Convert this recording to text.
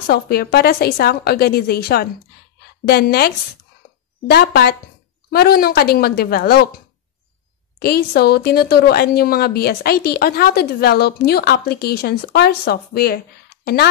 Software para sa isang organization. Then next, dapat marunong ka ding mag-develop. Okay, so tinuturuan yung mga BSIT on how to develop new applications or software.